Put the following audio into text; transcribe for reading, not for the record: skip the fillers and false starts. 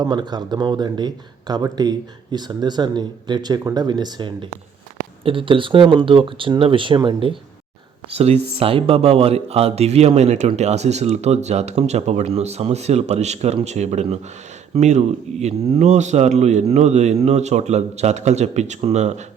మనకు అర్థమవుదండి. కాబట్టి ఈ సందేశాన్ని లేట్ చేయకుండా వినేసేయండి. ఇది తెలుసుకునే ముందు ఒక చిన్న విషయం అండి. శ్రీ సాయిబాబా వారి ఆ దివ్యమైనటువంటి ఆశీస్సులతో జాతకం చెప్పబడును, సమస్యలు పరిష్కారం చేయబడును. మీరు ఎన్నోసార్లు ఎన్నో ఎన్నో చోట్ల జాతకాలు చెప్పించుకున్న.